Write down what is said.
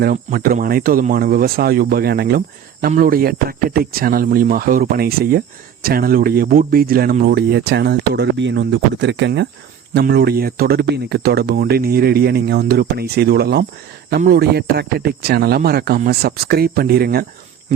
மற்றும் அனைத்து விதமான விவசாய உபகரணங்களும் நம்மளுடைய Tractor Tech channel மூலியமாக விற்பனை செய்ய சேனலுடைய பூட் பேஜில் நம்மளுடைய சேனல் தொடர்பு எண் வந்து கொடுத்துருக்கேங்க. நம்மளுடைய தொடர்பு எனக்கு தொடர்பு கொண்டு நேரடியாக நீங்கள் வந்து விற்பனை செய்து கொள்ளலாம். நம்மளுடைய டிராக்டர்டெக் சேனலை மறக்காமல் சப்ஸ்கிரைப் பண்ணிடுங்க.